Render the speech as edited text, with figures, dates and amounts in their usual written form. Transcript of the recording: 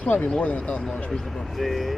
Might be more than $1,000 pizza, bro.